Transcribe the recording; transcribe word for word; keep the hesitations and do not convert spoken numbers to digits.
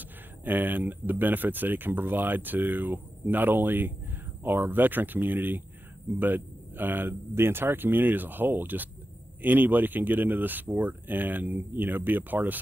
and the benefits that it can provide to not only our veteran community, but uh, the entire community as a whole. Just anybody can get into this sport and, you know, be a part of.